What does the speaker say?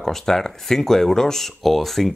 Costar 5 euros o 5.